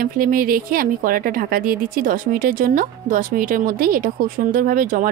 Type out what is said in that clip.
ফ্লেমে রেখে আমি কড়াটা ঢাকা দিয়ে দিচ্ছি 10 মিনিটের জন্য। 10 মিনিটের মধ্যেই এটা খুব সুন্দরভাবে জমাট।